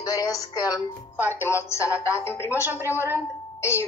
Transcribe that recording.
Doresc foarte mult sănătate, în primul și în primul rând. Îi